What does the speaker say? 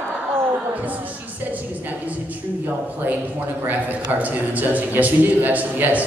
Oh, because she said, she goes, now, is it true y'all play pornographic cartoons? I was like, yes, we do, actually, yes.